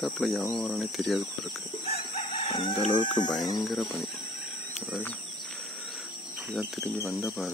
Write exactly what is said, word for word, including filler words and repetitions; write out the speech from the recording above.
எவன் வரானே தெரியாது போல இருக்கு, அந்த அளவுக்கு பயங்கர பனி. பாருங்க, இதுதான் திரும்பி வந்த பாதை.